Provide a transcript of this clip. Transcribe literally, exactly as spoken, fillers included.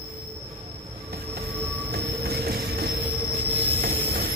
(no speech)